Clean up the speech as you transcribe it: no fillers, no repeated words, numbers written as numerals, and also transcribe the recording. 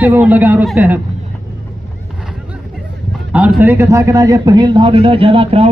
ᱵᱚᱱ ᱞᱟᱜᱟᱣ ᱨᱩᱠᱛᱮ ᱦᱮᱸ᱾ ᱟᱨ ᱥᱟᱹᱨᱤ ᱠᱟᱛᱷᱟ ᱠᱟᱱᱟ ᱡᱮ ᱯᱟᱹᱦᱤᱞ ᱫᱷᱟᱣ ᱱᱤᱱᱟᱹᱜ ᱡᱟᱫᱟ ᱠᱨᱟᱣᱰ।